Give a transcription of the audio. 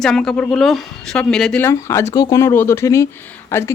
জামা কাপড়গুলো সব মেলে দিলাম। আজকেও কোনো রোদ ওঠেনি আজকে।